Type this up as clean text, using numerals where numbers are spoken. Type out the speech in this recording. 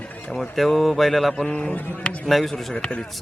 त्यामुळे त्या बैलाला आपण नाही विसरू शकत कधीच.